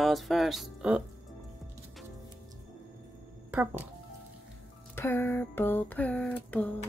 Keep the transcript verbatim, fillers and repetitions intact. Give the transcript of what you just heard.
First. Oh, purple. Purple, purple.